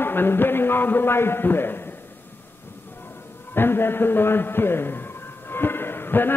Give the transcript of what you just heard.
And getting all the lights red. And that the Lord cares. Then